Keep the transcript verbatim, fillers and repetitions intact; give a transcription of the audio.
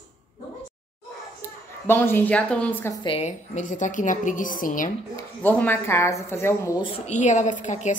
Bom, gente, já tomamos café. Melissa tá aqui na preguicinha. Vou arrumar a casa, fazer almoço e ela vai ficar aqui.